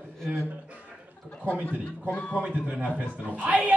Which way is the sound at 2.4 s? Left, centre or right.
Right.